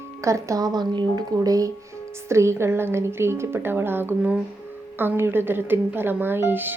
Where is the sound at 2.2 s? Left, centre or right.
Right.